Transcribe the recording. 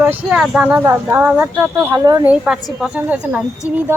আর দানাদারটা তো ভালো নেই পাচ্ছি, পছন্দ হচ্ছে না। চিনি দেওয়া।